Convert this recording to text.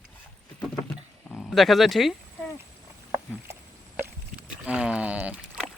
দেখা যায় ঠিক। ও।